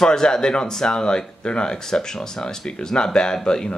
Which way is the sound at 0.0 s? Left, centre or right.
Centre.